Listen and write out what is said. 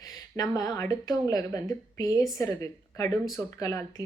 நம்ம அடுத்தவங்களை வந்து பேசுறது, கடும் சொற்களால்.